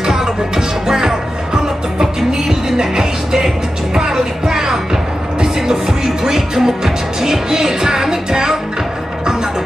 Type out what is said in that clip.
Collar and push around. I'm not the fucking needle in the haystack that you finally found. This ain't no free ring, come up with your tent, you ain't tying me down. I'm not a